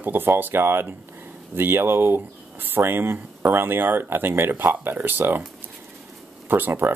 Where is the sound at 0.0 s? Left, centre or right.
Right.